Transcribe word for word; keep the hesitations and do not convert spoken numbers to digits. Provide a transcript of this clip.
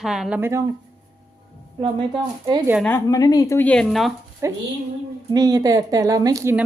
ทานเราไม่ต้อง เราไม่ต้อง เอ๊ะเดี๋ยวนะ มันไม่มีตู้เย็นเนาะเอ๊ะ นี่นี่ มีแต่แต่เราไม่กินน้ำ